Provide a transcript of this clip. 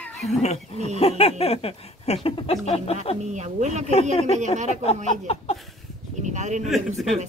Mi abuela quería que me llamara como ella. Y mi madre no le gustaba.